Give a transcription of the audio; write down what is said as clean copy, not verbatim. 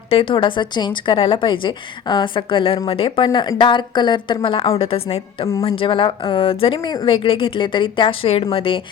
ते थोडासा चेंज करायला पाहिजे असं कलरमध्ये. पण डार्क कलर तर मला आवडतच नाहीत. म्हणजे मला जरी मी वेगळे घेतले तरी त्या शेडमध्ये.